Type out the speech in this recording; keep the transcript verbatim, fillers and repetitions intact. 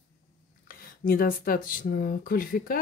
Недостаточно квалификации.